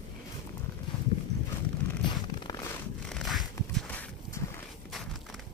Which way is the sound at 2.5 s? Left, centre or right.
Centre.